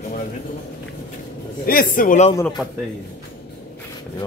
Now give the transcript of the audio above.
Ese volado no lo pasté.